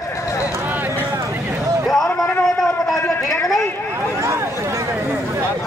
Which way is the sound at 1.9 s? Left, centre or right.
Centre.